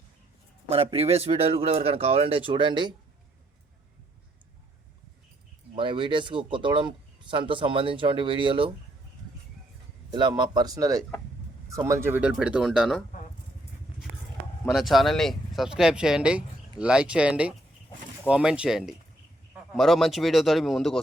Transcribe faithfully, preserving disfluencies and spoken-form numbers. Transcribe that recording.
మన ప్రీవియస్ వీడియోలు కూడా ఎవరికైనా కావాలంటే చూడండి. మన వీడియోస్కు కొత్తగూడెం సంత సంబంధించినటువంటి వీడియోలు, ఇలా మా పర్సనల్ సంబంధించిన వీడియోలు పెడుతూ ఉంటాను. మన ఛానల్ని సబ్స్క్రైబ్ చేయండి, లైక్ చేయండి, కామెంట్ చేయండి. మరో మంచి వీడియోతో మీ ముందుకు వస్తాను.